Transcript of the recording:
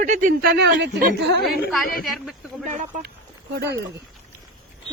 ತಿಂತಾನೆ ಅವನೇ. ಕೊಡು ಇವ್ರಿಗೆ.